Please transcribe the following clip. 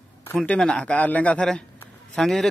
ᱠᱷᱩᱱᱴᱤ ᱢᱮᱱᱟᱜ ᱟᱠᱟᱫᱼᱟ, ᱟᱨ ᱞᱮᱸᱜᱟ ᱫᱷᱟᱨᱮ ᱥᱟᱺᱜᱤᱧ ᱨᱮ᱾